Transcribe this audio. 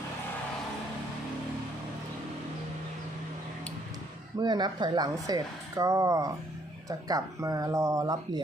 เมื่อนับถอยหลังเสร็จก็ จะกลับมารอรับเหรียญ